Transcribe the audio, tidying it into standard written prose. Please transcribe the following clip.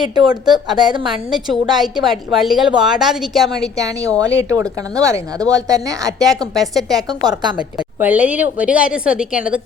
ഇട്ട് കൊടുത്ത്, അതായത് മണ്ണ് ചൂടായിട്ട് വള്ളികൾ വാടാതിരിക്കാൻ വേണ്ടിയിട്ടാണ് ഈ ഓല ഇട്ട് കൊടുക്കണമെന്ന് പറയുന്നത്. അതുപോലെ തന്നെ അറ്റാക്കും പെസ്റ്റ് അറ്റാക്കും കുറക്കാൻ പറ്റും. വെള്ളരിയിൽ ഒരു കാര്യം ശ്രദ്ധിക്കേണ്ടത്,